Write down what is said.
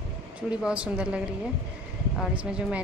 चूड़ी बहुत सुंदर लग रही है। और इसमें जो मैंने